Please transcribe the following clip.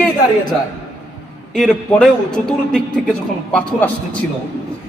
দাঁড়িয়ে যায়। এরপরেও চতুর্দিক থেকে যখন পাথর আসতেছিল,